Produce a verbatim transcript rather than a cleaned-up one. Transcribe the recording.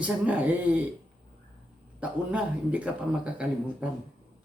Minsan nga eh, taon na, hindi ka pa makakalimutan.